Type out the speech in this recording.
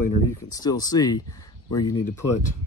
Cleaner, you can still see where you need to put